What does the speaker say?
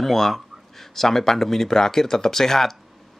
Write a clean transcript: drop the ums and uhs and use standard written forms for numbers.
Semua sampai pandemi ini berakhir tetap sehat.